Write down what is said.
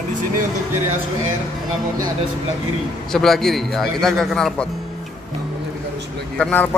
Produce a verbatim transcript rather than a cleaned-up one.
Di sini untuk ciri khas W R, knalpotnya ada sebelah kiri. Sebelah kiri ya, kita ke knalpot. Knalpotnya ditaruh sebelah kiri. Knalpot.